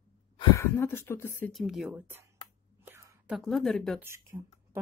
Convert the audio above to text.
Надо что-то с этим делать. Так, ладно, ребятушки.